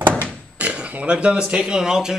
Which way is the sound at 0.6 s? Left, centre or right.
Right.